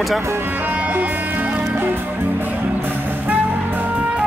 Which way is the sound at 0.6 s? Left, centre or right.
Right.